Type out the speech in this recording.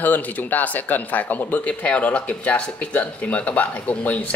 Hơn thì chúng ta sẽ cần phải có một bước tiếp theo, đó là kiểm tra sự kích dẫn. Thì mời các bạn hãy cùng mình.